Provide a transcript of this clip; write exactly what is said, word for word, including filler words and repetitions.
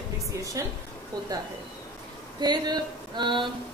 Depreciation होता है। फिर आ,